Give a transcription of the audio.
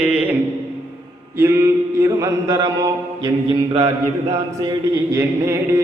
இல் இருமந்தரமோ என்கின்றார். இதுதான் சேடி என்னேடி.